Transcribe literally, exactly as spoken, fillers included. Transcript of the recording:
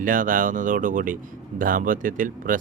ഇല്ലാതാകുന്നതോടുകൂടി ദാമ്പത്യത്തിൽ.